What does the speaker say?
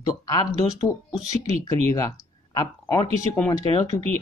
तो आप दोस्तों उससे क्लिक करिएगा, आप और किसी को मत करिएगा, क्योंकि।